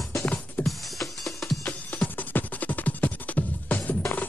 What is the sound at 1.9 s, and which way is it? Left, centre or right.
Music, left.